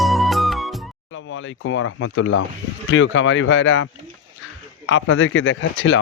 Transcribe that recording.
আসসালামু আলাইকুম রহমতুল্লাহ। প্রিয় খামারি ভাইরা, আপনাদেরকে দেখাচ্ছিলাম।